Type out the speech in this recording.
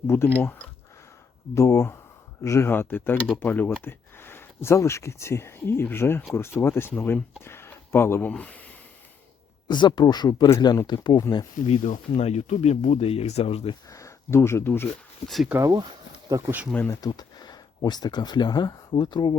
Будемо дожигати, так, допалювати залишки ці і вже користуватись новим паливом. Запрошую переглянути повне відео на Ютубі, буде, як завжди, дуже-дуже цікаво. Також в мене тут ось така фляга литрова.